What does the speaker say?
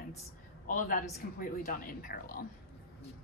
All of that is completely done in parallel.